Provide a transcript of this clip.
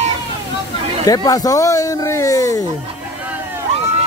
¿Qué pasó, Henry?